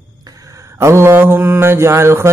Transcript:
Allahumma ij'al.